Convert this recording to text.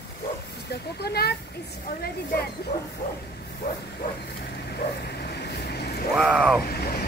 The coconut is already dead. Wow.